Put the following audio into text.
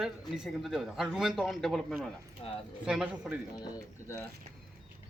নিচে কিন্তু দেওয়া যায়, কারণ রুমেন তখন ডেভেলপমেন্ট হয় না। আর 6 মাসের পরে দিবেন। মানে কিতা।